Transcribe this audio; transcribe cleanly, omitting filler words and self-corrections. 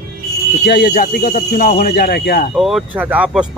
तो क्या ये जातिगत अब चुनाव होने जा रहा है क्या? अच्छा, आप।